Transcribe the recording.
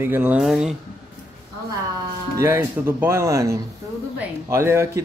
Amiga Elane. Olá. E aí, tudo bom, Elane? Tudo bem. Olha eu aqui.